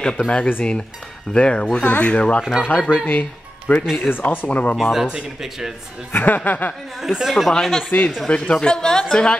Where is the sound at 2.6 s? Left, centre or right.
Left.